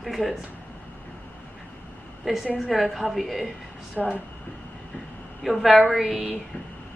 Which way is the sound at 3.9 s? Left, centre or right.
Right.